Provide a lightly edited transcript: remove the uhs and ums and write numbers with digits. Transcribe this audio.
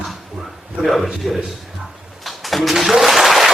오늘 협약을 체결했습니다. 기분 좋죠?